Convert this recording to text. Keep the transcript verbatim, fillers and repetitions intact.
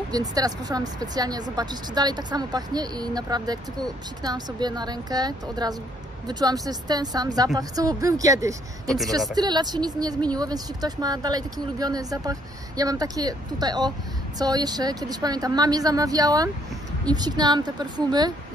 Więc teraz poszłam specjalnie zobaczyć, czy dalej tak samo pachnie i naprawdę jak tylko psiknęłam sobie na rękę, to od razu wyczułam, że to jest ten sam zapach, co był kiedyś. Więc przez tyle lat się nic nie zmieniło, więc jeśli ktoś ma dalej taki ulubiony zapach, ja mam takie tutaj o, co jeszcze kiedyś pamiętam, mamie zamawiałam i psiknęłam te perfumy.